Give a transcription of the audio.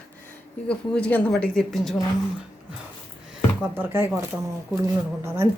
ఇక పూజకి ఎంత మట్టికి తెప్పించుకున్నాను. కొబ్బరికాయ కొడతాను, కుడుములు వండుకుంటాను. అంతే.